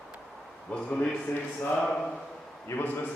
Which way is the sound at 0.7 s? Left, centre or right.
Left.